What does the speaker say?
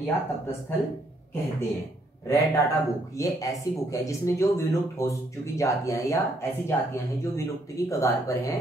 या तप्तस्थल कहते हैं। Red data book ये ऐसी बुक है जिसमें जो विलुप्त हो चुकी जातियां हैं या ऐसी जातियां हैं जो विलुप्त की कगार पर हैं।